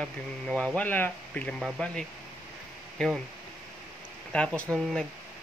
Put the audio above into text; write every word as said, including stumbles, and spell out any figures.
Yung nawawala, biglang babalik. Yun. Tapos nung nag